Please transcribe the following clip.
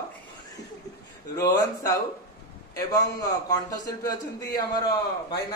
ରୋହନ ସାହୁ ଏବଂ କଣ୍ଠଶିଳ୍ପୀ ଅଛନ୍ତି ଆମର ଭାଇନା।